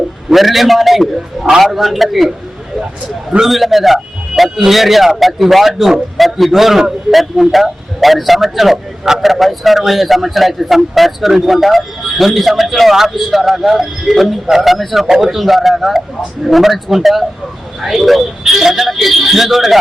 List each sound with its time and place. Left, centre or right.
0.3 s a man's voice: centre
3.4 s a man's voice: centre